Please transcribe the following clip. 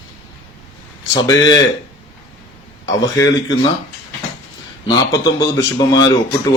സഭയെ അവഹേളിക്കുന്ന 49 ബിഷപ്പുമാർ ഒപ്പിട്ട്.